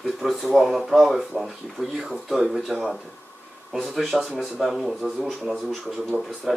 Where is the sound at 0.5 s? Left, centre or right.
Centre.